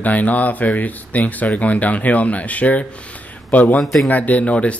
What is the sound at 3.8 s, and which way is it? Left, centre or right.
Speech, centre.